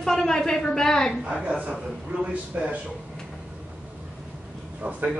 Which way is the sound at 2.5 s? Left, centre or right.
Right.